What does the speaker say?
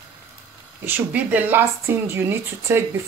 It should be the last thing you need to take before.